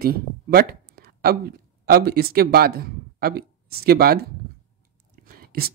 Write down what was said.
थी। बट अब इसके बाद।